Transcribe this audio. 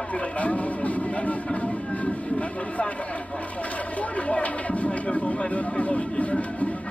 这个南投山，麦克风麦克退后一点。